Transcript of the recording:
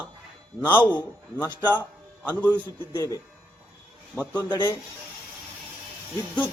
ನಾವು ನಷ್ಟ ಅನುಭವಿಸುತ್ತಿದ್ದೇವೆ. ಮತ್ತೊಂದೆಡೆ ವಿದ್ಯುತ್.